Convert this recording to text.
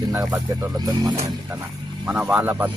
చిన్నగా బతికేటోళ్ళతో మనం ఎందుకన్నా మనం వాళ్ళ బతుకు.